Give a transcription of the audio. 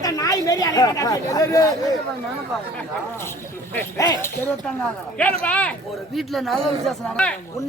நாய் மாரி அலையறான்டா. ஏய், தெரியாதாங்க. கேளுப்பா. ஒரு வீட்டுல நல்ல விசேஷம்.